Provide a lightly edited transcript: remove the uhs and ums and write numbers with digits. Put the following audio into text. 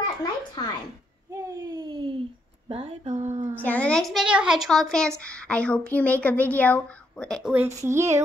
At nighttime. Yay! Bye-bye. See you on the next video, Hedgehog fans. I hope you make a video with you.